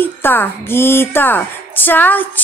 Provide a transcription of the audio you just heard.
ता, गीता। चा।